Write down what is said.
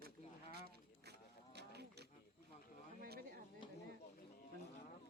ทำไมไม่ได้อัดเลยเหรอเนี่ย มัน